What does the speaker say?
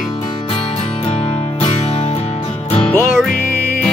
For